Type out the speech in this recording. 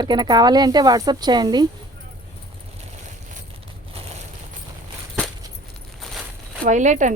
ఎవరికైనా కావాలి అంటే వాట్సాప్ చేయండి. వైలెట్ అండి.